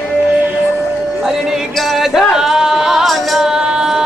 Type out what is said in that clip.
अरे.